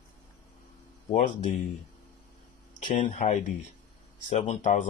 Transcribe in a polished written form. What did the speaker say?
What's the chain ID? 7000.